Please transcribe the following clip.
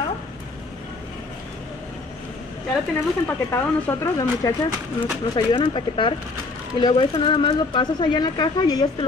Ya lo tenemos empaquetado nosotros, las muchachas nos ayudan a empaquetar. Y luego eso nada más lo pasas allá en la caja y ellas te lo